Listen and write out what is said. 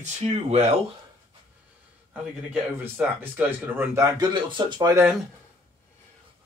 Too well. How are they going to get over that? This guy's going to run down. Good little touch by them.